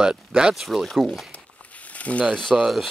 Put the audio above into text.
But that's really cool. Nice size.